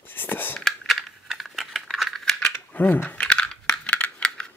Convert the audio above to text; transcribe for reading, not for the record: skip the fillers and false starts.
Was ist das? Hm.